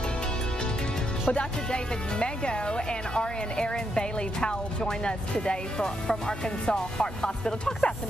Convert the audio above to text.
Well, Dr. David Meggo and RN Erin Bailey Powell join us today from Arkansas Heart Hospital. Talk about some